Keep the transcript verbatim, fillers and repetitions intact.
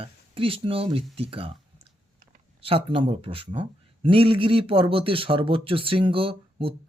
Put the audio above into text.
কৃষ্ণ মৃত্তিকা। সাত নম্বর প্রশ্ন, নীলগিরি পর্বতের সর্বোচ্চ শৃঙ্গ?